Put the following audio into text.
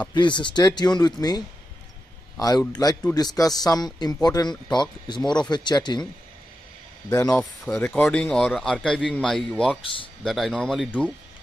Please stay tuned with me. I would like to discuss some important talk. It's more of a chatting than of recording or archiving my works that I normally do.